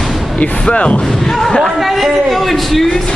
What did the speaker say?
He fell. That isn't throwing shoes.